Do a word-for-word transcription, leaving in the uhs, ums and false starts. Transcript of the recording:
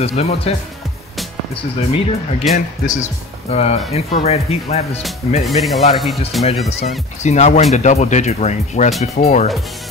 This Limotec. This is the meter. Again, this is uh, infrared heat lamp. It's emitting a lot of heat just to measure the sun. See, now we're in the double digit range, whereas before